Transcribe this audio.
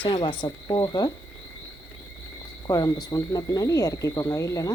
வாசம் போக குழம்பு சுண்டின பின்னாடி இறக்கிக்கோங்க. இல்லைன்னா.